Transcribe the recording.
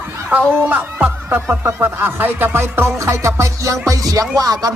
เอาละ ปัด ปัด ปัด ปัด ปัด อ่ะ ใครจะไปตรง ใครจะไปเอียงไปเฉียงว่ากัน